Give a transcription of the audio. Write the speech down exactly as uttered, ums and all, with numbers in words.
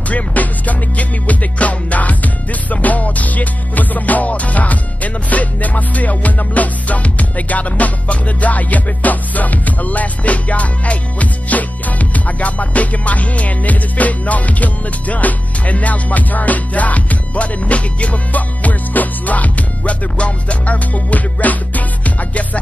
Grim Reapers come to get me with their chrome nines. This some hard shit for some hard times. And I'm sitting in my cell when I'm low some. They got a motherfucker to die, yeah, before some. The last thing I ate was chicken. I got my dick in my hand and it's fitting, all the killing is done. And now's my turn to die. But a nigga give a fuck where his corpse lie. Whether roams the earth or with the rest of peace. I guess I